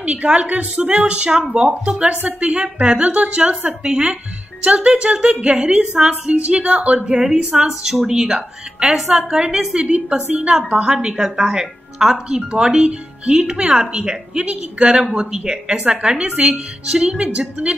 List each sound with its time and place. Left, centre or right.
0.0 s a woman's voice: right
7.2 s a woman's voice: centre
8.8 s a woman's voice: centre
9.3 s a woman's voice: right